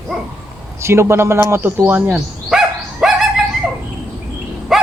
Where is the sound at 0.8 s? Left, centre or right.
Right.